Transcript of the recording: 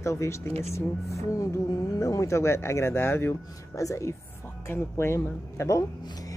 Talvez tenha assim um fundo não muito agradável, mas aí foca no poema, tá bom?